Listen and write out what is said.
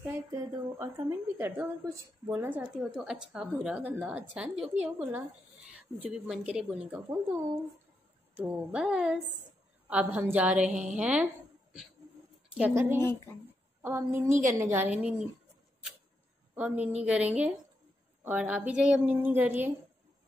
Subscribe कर दो और कमेंट भी कर दो अगर कुछ बोलना चाहते हो तो, अच्छा बुरा गंदा अच्छा जो भी है वो बोलना, जो भी मन करे बोलने का बोल दो। तो बस अब हम जा रहे हैं, क्या कर रहे हैं अब हम निन्नी करने जा रहे हैं, निन्नी। अब हम निन्नी करेंगे और आप भी जाइए अब निन्नी करिए।